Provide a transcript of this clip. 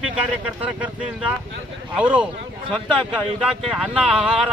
ಕಾರ್ಯಕರ್ತರ ಖರ್ಚಿನಿಂದ ಅವರು ಸ್ವಂತ ಇದಕ್ಕೆ ಅನ್ನ ಆಹಾರ.